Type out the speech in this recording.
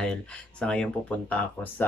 Dahil sa ngayon pupunta ako sa